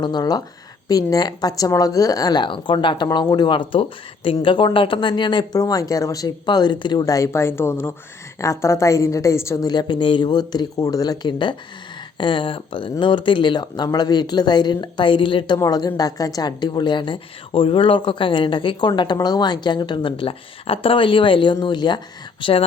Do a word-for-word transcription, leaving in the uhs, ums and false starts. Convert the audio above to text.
എന്നുള്ള. പിന്നെ പച്ചമുളക് അല്ല, കൊണ്ടാട്ടമുളകും കൂടി വറുത്തു. തിങ്കൾ കൊണ്ടാട്ടം തന്നെയാണ് എപ്പോഴും വാങ്ങിക്കാറ്. പക്ഷേ ഇപ്പോൾ അവരിത്തിരി ഉടായിപ്പായി തോന്നുന്നു. അത്ര തൈരിന്റെ ടേസ്റ്റൊന്നുമില്ല. പിന്നെ എരിവ് ഒത്തിരി കൂടുതലൊക്കെ ഉണ്ട്. അപ്പം നിവൃത്തിയില്ലല്ലോ. നമ്മളെ വീട്ടിൽ തൈര് തൈരിലിട്ട് മുളക് ഉണ്ടാക്കാൻ വെച്ചാൽ അടിപൊളിയാണ്. ഒഴിവുള്ളവർക്കൊക്കെ അങ്ങനെ ഉണ്ടാക്കാം. ഈ കൊണ്ടാട്ടമുളക് വാങ്ങിക്കാൻ കിട്ടുന്നുണ്ടല്ലോ, അത്ര വലിയ വിലയൊന്നുമില്ല. പക്ഷേ.